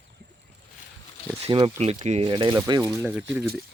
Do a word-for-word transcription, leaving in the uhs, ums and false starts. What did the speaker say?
சீமைப்புல்லுக்கு இடையில போய் உள்ளே கட்டியிருக்குது.